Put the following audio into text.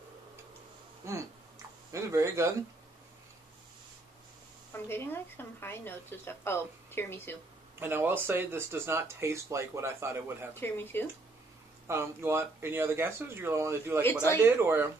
This is very good. I'm getting like some high notes and stuff. Oh, tiramisu. And I will say this does not taste like what I thought it would have. Tiramisu? You want any other guesses? You want to do like what I did, or?